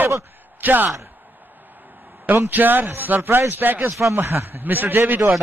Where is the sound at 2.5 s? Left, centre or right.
Right.